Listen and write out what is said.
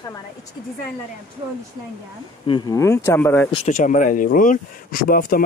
Mana ichki dizaynlari ham chiroyli ishlangan. Chambara, uchta chambarali rul, ushbu avtomobil.